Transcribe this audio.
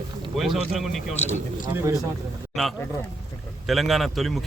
పోయిన సంవత్సరం కూడా నీకే ఉండదు. తెలంగాణ తొలి ముఖ్య.